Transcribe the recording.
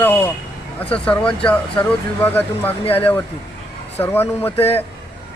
व्हावा असं सर्वांच्या सर्वच विभागातून मागणी आल्यावरती सर्वानुमते.